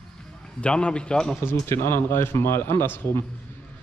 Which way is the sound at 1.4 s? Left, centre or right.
Left.